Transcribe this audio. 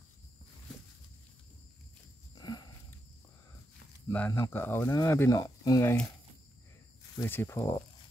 บานเฮาก็เอานะพี่น้อง เมื่อย เพื่อสิพ้อ